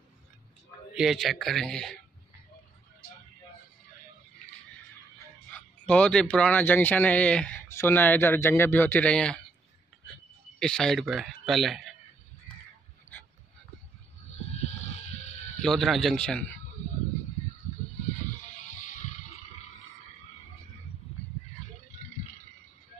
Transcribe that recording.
ये चेक करें जी, बहुत ही पुराना जंक्शन है ये। सुना है इधर जंगें भी होती रही हैं इस साइड पे पहले, लोधरा जंक्शन।